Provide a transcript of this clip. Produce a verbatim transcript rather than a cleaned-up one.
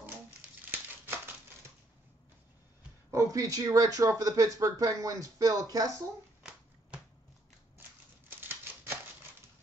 O P C Retro for the Pittsburgh Penguins, Phil Kessel.